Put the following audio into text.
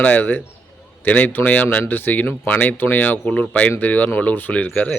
இது திணை துணையாம் நன்று செய்யினும் பனை துணையாக கொள்ளூர் பயன் தெரிவார்னு வள்ளுவர் சொல்லியிருக்காரு.